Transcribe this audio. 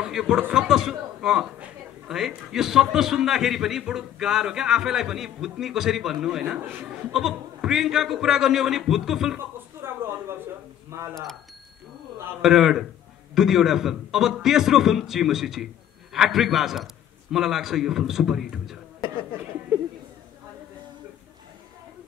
यो बडो शब्द है, यो शब्द सुन्दाखेरि पनि बडो गाह्रो क्या आफैलाई पनि, भूतनी कसरी भन्नु होइन। अब प्रियङ्काको कुरा गर्ने हो भने भूतको फिल्ममा कस्तो राम्रो अनुभव छ, माला, आवरण, दुईवटा फिल्म। अब तेस्रो फिल्म चिमुसिची, ह्याट्रिक भएको छ। मलाई लाग्छ यो फिल्म सुपरहिट हुन्छ।